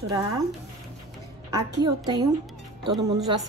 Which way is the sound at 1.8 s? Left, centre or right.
Centre.